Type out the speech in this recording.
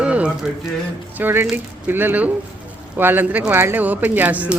చూడండి పిల్లలు వాళ్ళందరికీ వాళ్ళే ఓపెన్ చేస్తున్నారు.